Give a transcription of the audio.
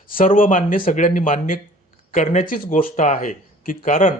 सर्वमान्य, सगळ्यांनी मान्य करण्याचीच गोष्ट आहे की कारण.